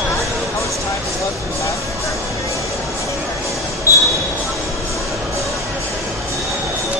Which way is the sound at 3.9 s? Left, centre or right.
Left.